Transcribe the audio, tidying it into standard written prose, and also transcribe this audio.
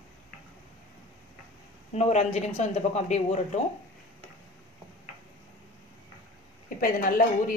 இன்னும் ஒரு 5 நிமிஷம் இந்த பக்கம் அப்படியே ஊறட்டும். இப்போ இது நல்லா ஊறி.